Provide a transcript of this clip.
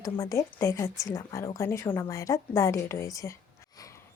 তোমাদের দেখাচ্ছিলাম। আর ওখানে সোনা মায়েরা দাঁড়িয়ে রয়েছে।